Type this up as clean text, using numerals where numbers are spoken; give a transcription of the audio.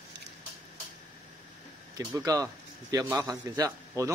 点不够，比较麻烦，等下我弄。